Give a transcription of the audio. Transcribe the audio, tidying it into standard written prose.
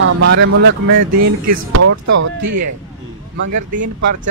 हमारे मुल्क में दीन की सपोर्ट तो होती है, मगर दीन पर।